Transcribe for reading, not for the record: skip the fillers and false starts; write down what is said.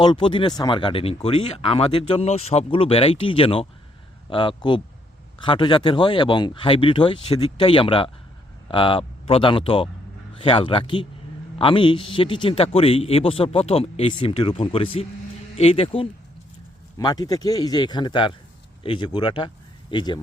অল্প দিনের summer gardening করি, আমাদের জন্য সবগুলো ভ্যারাইটি যেন খুব খাটো জাতের হয় এবং হাইব্রিড হয়, সেদিকটাই আমরা প্রধানত খেয়াল রাখি। আমি সেটি চিন্তা করেই এই বছর প্রথম এই সিমটি রোপণ করেছি। এই দেখুন, মাটি থেকে এই যে এখানে তার এই যে গোড়াটা, এই যে।